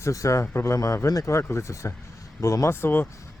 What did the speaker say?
Ця вся проблема виникла, коли це все було масово.